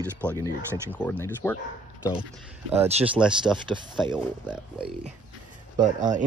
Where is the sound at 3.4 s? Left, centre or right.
Centre.